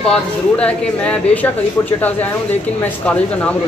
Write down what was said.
बात ज़रूर है कि मैं बेशक हरीपुर चट्टा से आया हूँ, लेकिन मैं इस कॉलेज का नाम।